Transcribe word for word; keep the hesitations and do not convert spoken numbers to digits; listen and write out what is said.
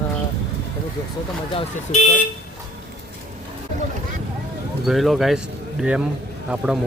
તમે જોશો તો મજા આવશે, સુપર. જોઈ લો ગાઈસ, ડેમ આપણો.